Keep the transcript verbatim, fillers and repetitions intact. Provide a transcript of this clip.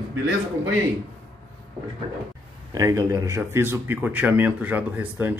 Beleza? Acompanha aí. Aí, galera, já fiz o picoteamento já do restante.